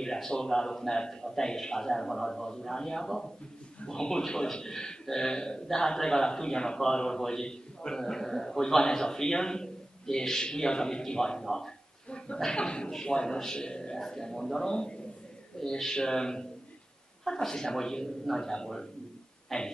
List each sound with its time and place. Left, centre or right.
0.0 s a man's voice: centre
12.4 s a man's voice: left